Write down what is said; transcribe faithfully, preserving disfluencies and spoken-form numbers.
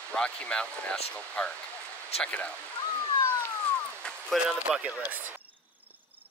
Rocky Mountain National Park. Check it out. Put it on the bucket list.